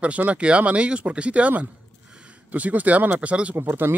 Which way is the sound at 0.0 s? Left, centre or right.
Right.